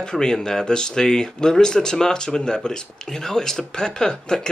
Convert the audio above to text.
Peppery in there. There is the tomato in there, but it's, you know, it's the pepper that